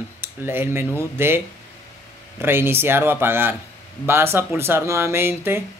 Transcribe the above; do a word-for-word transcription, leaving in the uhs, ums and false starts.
el menú de reiniciar o apagar. Vas a pulsar nuevamente.